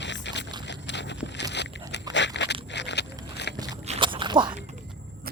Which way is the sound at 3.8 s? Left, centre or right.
Right.